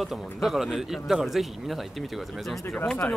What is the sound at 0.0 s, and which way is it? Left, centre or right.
Speech, centre.